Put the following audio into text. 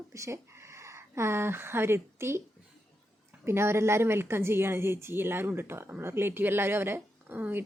പക്ഷേ അവരെത്തി. പിന്നെ അവരെല്ലാവരും welcome ചെയ്യുകയാണ്. ചേച്ചി എല്ലാവരും ഉണ്ട് കേട്ടോ, നമ്മളെ റിലേറ്റീവ് എല്ലാവരും അവരെ.